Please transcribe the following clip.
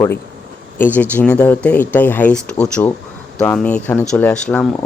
করি। এই যে ঝিনাইদহতে এটাই হাইয়েস্ট উঁচু। তো আমি এখানে চলে আসলাম।